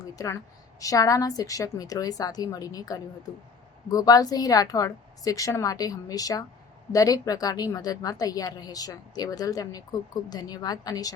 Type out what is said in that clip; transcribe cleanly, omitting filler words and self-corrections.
વિતરણ શાળાના શિક્ષક મિત્રોએ સાથે મળીને કર્યું હતું. ગોપાલસિંહ રાઠોડ શિક્ષણ માટે હંમેશા દરેક પ્રકારની મદદમાં તૈયાર રહે છે, તે બદલ તેમને ખૂબ ખૂબ ધન્યવાદ અને.